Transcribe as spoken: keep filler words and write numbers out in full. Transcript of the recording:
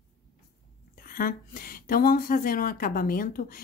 Tá? Então, vamos fazer um acabamento.